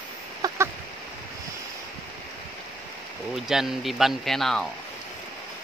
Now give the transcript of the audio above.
Hujan di Ban Kenal.